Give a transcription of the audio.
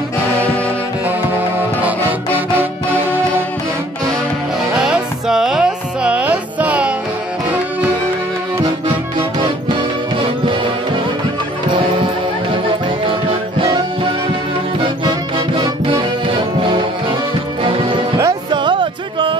Eso, eso, eso. Eso, vamos, chicos.